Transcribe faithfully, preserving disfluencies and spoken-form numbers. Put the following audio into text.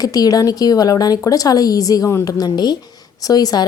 తీయడానికి వలవడానికి కూడా చాలా ఈజీగా ఉంటుందండి. సో ఈసారి.